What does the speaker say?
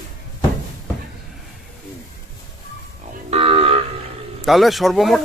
তাহলে সর্বমোট।